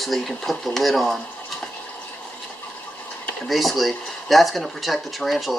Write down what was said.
So that you can put the lid on. And basically, that's going to protect the tarantula.